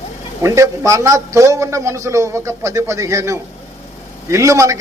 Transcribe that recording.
ఉంటే మనతో ఉన్న మనుషులు ఒక 10-15 ఇల్లు మనకి.